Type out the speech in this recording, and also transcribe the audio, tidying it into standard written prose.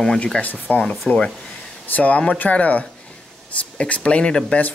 Want you guys to fall on the floor. So I'm going to try to explain it the best.